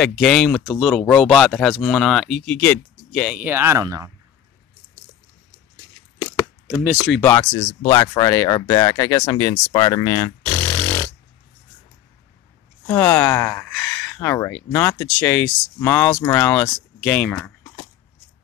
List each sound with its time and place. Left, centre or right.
0.0 s speech: centre
6.7 s speech: centre
7.1 s speech: centre
12.8 s speech: centre